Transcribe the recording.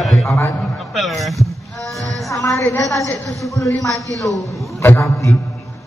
Balikpapan. Samarinda tasik 75 kilo. Tekan ndi?